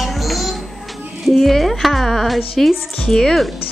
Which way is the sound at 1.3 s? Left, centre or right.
Centre.